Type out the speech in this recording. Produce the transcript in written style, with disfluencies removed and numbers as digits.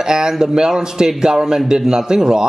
And the Maryland state government did nothing wrong.